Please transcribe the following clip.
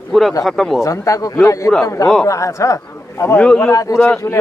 कुरा खतम हो। जनताको यो कुरा हो। यो कुरा।